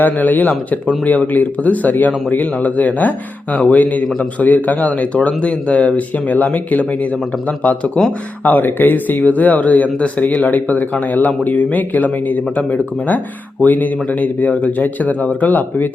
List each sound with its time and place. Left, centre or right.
0.0 s speech: left